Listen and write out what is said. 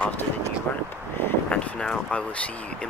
After the new wrap. And for now, I will see you in